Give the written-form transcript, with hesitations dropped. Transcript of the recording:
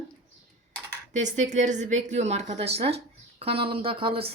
Desteklerinizi bekliyorum arkadaşlar. Kanalımda kalırsa.